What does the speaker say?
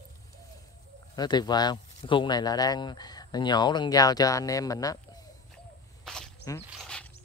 Nó tuyệt vời không? Khu này là đang nhổ, đang giao cho anh em mình đó. Ừ.